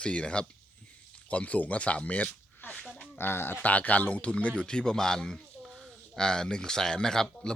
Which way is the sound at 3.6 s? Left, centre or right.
Left.